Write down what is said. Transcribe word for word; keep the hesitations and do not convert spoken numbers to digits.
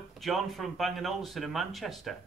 John from Bang and Olufsen in Manchester.